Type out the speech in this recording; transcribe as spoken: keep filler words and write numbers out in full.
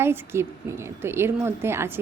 Gift নিয়ে। তো এর মধ্যে আছে।